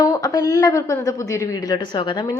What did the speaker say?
അപ്പോൾ എല്ലാവർക്കും ഇന്നത്തെ പുതിയൊരു വീഡിയോയിലോട്ട് സ്വാഗതം. ഇന്ന്